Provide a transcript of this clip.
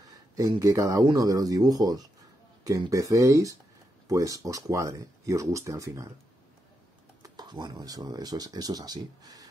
en que cada uno de los dibujos que empecéis, pues os cuadre y os guste al final. Pues bueno, eso es así.